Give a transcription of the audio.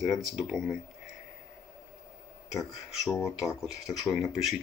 Зарядиться до повної. Так, що отак от. Так що напишіть.